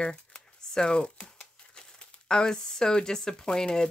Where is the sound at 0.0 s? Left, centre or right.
Centre.